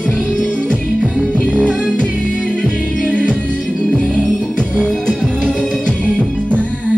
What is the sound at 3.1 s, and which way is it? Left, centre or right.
Music, left.